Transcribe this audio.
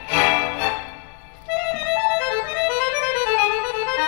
(no speech)